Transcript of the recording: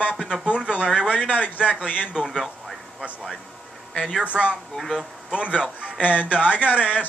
Up in the Boonville area. Well, you're not exactly in Boonville. West Leyden. And you're from? Boonville. Boonville. And I got to ask.